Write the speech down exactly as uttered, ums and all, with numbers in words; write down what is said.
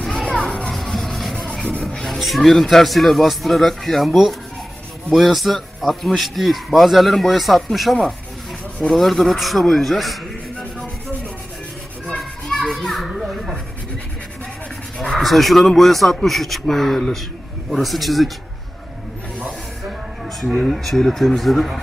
Şöyle süngerin tersiyle bastırarak, yani bu boyası altmış değil. Bazı yerlerin boyası altmış ama oraları da rötuşla boyayacağız. Mesela şuranın boyası altmış, şu çıkmayan yerler. Orası çizik. Süngerin şeyle temizledim.